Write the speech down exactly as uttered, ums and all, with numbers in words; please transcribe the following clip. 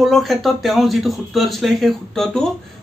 মৌলৰ ক্ষেত্ৰত তেওঁ যিটো সূত্ৰ দিছিলে, সেই সূত্ৰটো।